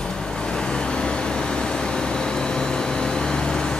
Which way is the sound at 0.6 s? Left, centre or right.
Centre.